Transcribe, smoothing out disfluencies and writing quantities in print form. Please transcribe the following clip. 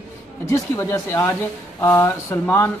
जिसकी वजह से आज सलमान।